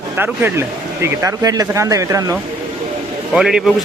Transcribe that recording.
तारू खेडलं. ठीक आहे, तारू खेडल्याचा कांदा आहे मित्रांनो. क्वालिटी बघू.